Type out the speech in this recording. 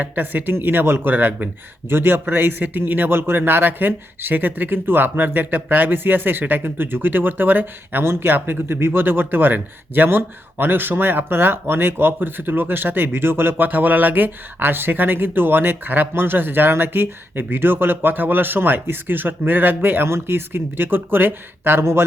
একটা setting enable করে রাখবেন। যদি আপনারা এই সেটিং ইনেবল করে না রাখেন, সেক্ষেত্রে কিন্তু আপনার যে একটা প্রাইভেসি আছে সেটা কিন্তু ঝুঁকিতে পড়তে পারে, এমনকি আপনি কিন্তু বিপদে পড়তে পারেন। যেমন অনেক সময় আপনারা অনেক অপরিচিত লোকের সাথে ভিডিও কলে কথা বলা লাগে, আর সেখানে কিন্তু অনেক খারাপ মানুষ আছে যারা নাকি এই ভিডিও কলে কথা বলার সময় স্ক্রিনশট মেরে রাখবে, এমনকি স্ক্রিন রেকর্ড করে তার মোবাইল।